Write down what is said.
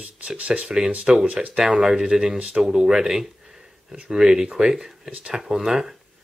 Successfully installed, so it's downloaded and installed already. That's really quick. Let's tap on that.